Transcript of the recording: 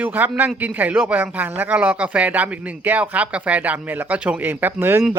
ๆครับนั่งกินไข่ลวกไปพลางๆแล้วก็รอกาแฟดำอีกหนึ่งแก้วครับกาแฟดำเนี่ยเราก็ชงเองแป๊บนึง